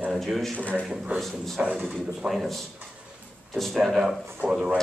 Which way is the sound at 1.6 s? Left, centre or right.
Centre.